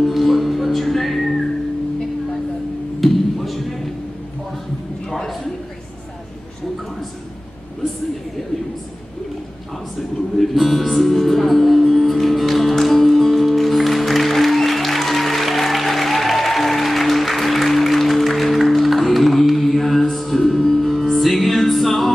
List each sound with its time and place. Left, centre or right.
0.0 s music: centre
3.0 s music: centre
10.4 s music: centre
20.4 s music: centre
20.8 s music: centre